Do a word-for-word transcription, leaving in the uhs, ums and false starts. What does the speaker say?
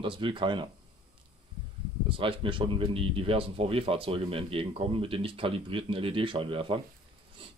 Das will keiner. Es reicht mir schon, wenn die diversen V W-Fahrzeuge mir entgegenkommen mit den nicht kalibrierten L E D-Scheinwerfern.